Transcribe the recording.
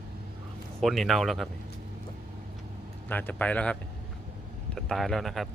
โคนนี่เน่าแล้วครับ น่าจะไปแล้วครับ จะตายแล้วนะครับ